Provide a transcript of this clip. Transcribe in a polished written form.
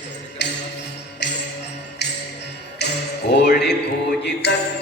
ಕೋಳಿ ಕೂಗಿ.